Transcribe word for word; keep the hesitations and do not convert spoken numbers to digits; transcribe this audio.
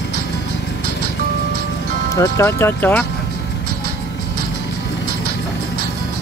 Chó chó chó chó.